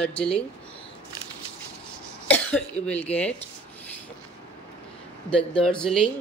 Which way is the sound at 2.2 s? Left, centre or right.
Centre.